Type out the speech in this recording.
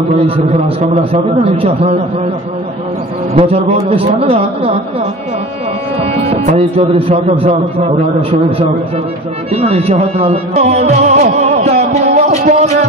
بھائی سرفراز کملا صاحب، انہاں نی چاہت نال دو چار بول پیش کرن لگا۔ بھائی چوہدری ثاقب صاحب اور راجہ شعیب صاحب، انہاں نی چاہت نال۔